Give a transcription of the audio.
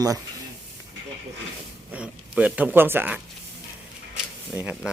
มา เปิดทำความสะอาด นี่ครับ